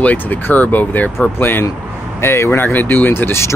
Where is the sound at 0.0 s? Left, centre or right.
Left.